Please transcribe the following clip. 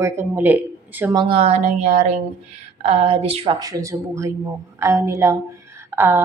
Kang muli sa mga nangyaring destruction sa buhay mo. Ayaw nilang